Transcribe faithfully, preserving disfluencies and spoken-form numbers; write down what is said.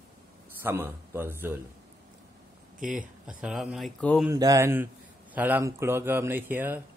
Sama, Tuan Zul. Okey, Assalamualaikum dan salam keluarga Malaysia.